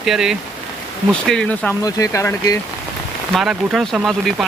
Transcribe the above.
અત્યારે મુશ્કેલીનો સામનો છે, કારણ કે મારા ઘૂંટણ સમા સુધી પાણી.